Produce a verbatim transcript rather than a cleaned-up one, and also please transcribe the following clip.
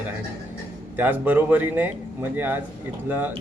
आहे. त्याचबरोबरीने म्हणजे आज इथला.